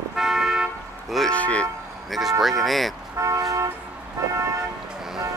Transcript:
Hood shit. Niggas breaking in.